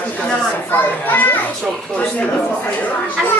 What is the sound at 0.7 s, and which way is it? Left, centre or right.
Speech, left.